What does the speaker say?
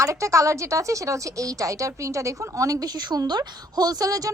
আরেকটা কালার যেটা আছে সেটা হচ্ছে এইটা, এটার প্রিন্টটা দেখুন অনেক বেশি সুন্দর। হোলসেলের জন্য।